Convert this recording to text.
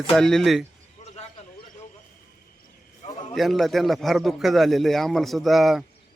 चाललेले. त्यांना त्यांना फार दुःख झालेलं आहे. आम्हाला सुद्धा.